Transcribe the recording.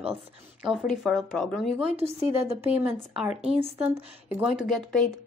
Of referral program. You're going to see that the payments are instant. You're going to get paid.